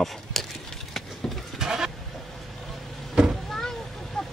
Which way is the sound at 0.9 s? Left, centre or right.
Centre.